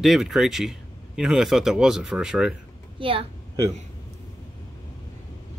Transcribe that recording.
David Krejci. You know who I thought that was at first, right? Yeah. Who?